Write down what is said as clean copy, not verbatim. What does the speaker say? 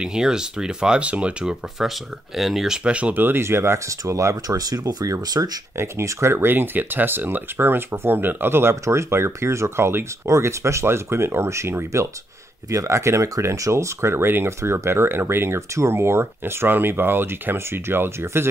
Here is 3 to 5, similar to a professor. And your special abilities, you have access to a laboratory suitable for your research and can use credit rating to get tests and experiments performed in other laboratories by your peers or colleagues, or get specialized equipment or machinery built. If you have academic credentials, credit rating of 3 or better, and a rating of 2 or more in astronomy, biology, chemistry, geology, or physics,